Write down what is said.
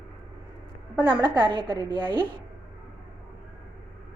അപ്പോൾ നമ്മളെ കറിയൊക്കെ റെഡിയായി.